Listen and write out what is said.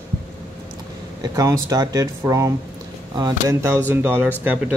Account started from $10,000 capital.